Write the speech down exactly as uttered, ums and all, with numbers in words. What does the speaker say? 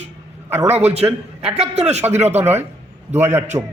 আর ওরা বলছেন একাত্তরের স্বাধীনতা নয়, দু হাজার চব্বিশ।